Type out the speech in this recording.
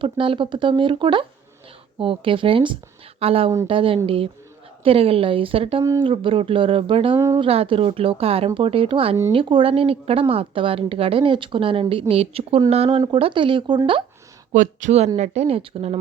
పుట్నాల పప్పుతో మీరు కూడా? ఓకే ఫ్రెండ్స్, అలా ఉంటుందండి. తిరగల్లో విసరటం, రుబ్బు రోట్లో రుబ్బడం, రాతి రోట్లో కారం పొడేయటం అన్నీ కూడా నేను ఇక్కడ మా అత్తవారింటికాడే నేర్చుకున్నానండి. నేర్చుకున్నాను అని కూడా తెలియకుండా వచ్చు అన్నట్టే నేర్చుకున్నాను.